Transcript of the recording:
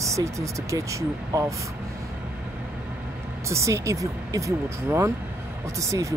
Say things to get you off, to see if you would run or to see if you